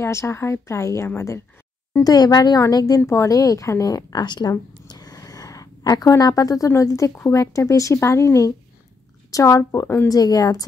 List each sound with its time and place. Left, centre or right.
0.0 s speech: left
2.0 s speech: left
3.1 s a woman's voice: left
6.7 s speech: left
10.0 s speech: left